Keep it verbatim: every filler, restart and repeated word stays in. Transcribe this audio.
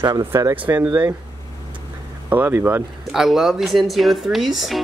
Driving the FedEx van today. I love you, bud. I love these N T O threes.